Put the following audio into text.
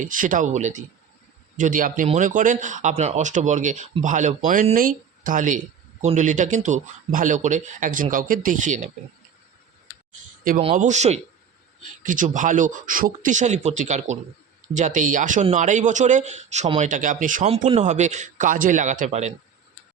সেটাও বলে দিই। যদি আপনি মনে করেন আপনার অষ্টবর্গে ভালো পয়েন্ট নেই, তাহলে কুণ্ডলিটা কিন্তু ভালো করে একজন কাউকে দেখিয়ে নেবেন এবং অবশ্যই কিছু ভালো শক্তিশালী প্রতিকার করুন, যাতে এই আসন্ন 2.5 বছরে সময়টাকে আপনি সম্পূর্ণভাবে কাজে লাগাতে পারেন।